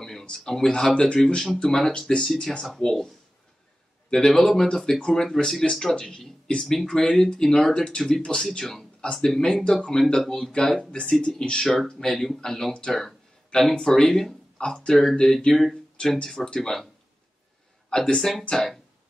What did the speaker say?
Communes and will have the attribution to manage the city as a whole. The development of the current Resilia strategy is being created in order to be positioned as the main document that will guide the city in short, medium and long term, planning for even after the year 2041. At the same time,